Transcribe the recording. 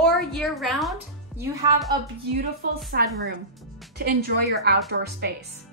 Or year round, you have a beautiful sunroom to enjoy your outdoor space.